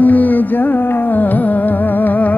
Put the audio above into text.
যা।